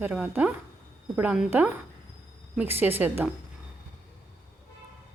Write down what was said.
తర్వాత ఇప్పుడు అంతా మిక్స్ చేసేద్దాం.